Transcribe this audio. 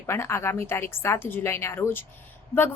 પણ આગામી તારીખ 7 જુલાઈના રોજ.